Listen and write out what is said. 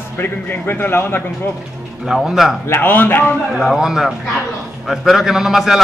Perico encuentra la onda con Job. La onda. La onda. La onda. Espero que no nomás sea la